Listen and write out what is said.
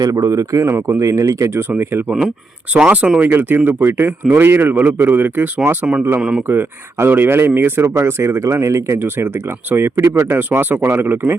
செயல்படுவதற்கு நமக்கு வந்து நெல்லிக்காய் ஜூஸ் வந்து ஹெல்ப் பண்ணும். சுவாச நோய்கள் தீர்ந்து போயிட்டு நுரையீரல் வலுப்பெறுவதற்கு, சுவாச மண்டலம் நமக்கு அதோடைய வேலையை மிக சிறப்பாக செய்கிறதுக்கெல்லாம் நெல்லிக்காய் ஜூஸ் எடுத்துக்கலாம். ஸோ எப்படிப்பட்ட சுவாச கோளாறுகளுக்குமே